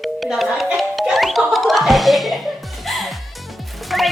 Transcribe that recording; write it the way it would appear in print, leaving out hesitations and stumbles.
เดี๋ยวนะแกทำอะไร ทำไม